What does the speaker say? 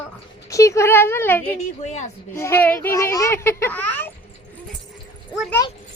কি করে আসবে? রেডি হয়ে আসবে। রেডি। ওদের।